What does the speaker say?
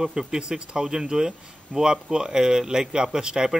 56,000 जो है वो आपको लाइक आपका स्टाइपेंड।